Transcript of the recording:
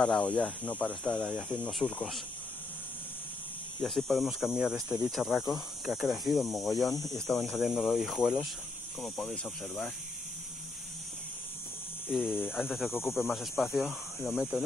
Para hollar, no para estar ahí haciendo surcos. Y así podemos cambiar este bicharraco que ha crecido en mogollón y estaban saliendo los hijuelos, como podéis observar. Y antes de que ocupe más espacio, lo meto en